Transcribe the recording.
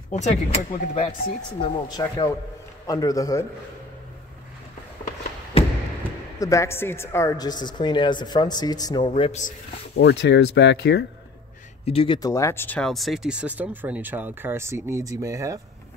We'll take a quick look at the back seats and then we'll check out under the hood. The back seats are just as clean as the front seats, no rips or tears back here. You do get the latch child safety system for any child car seat needs you may have.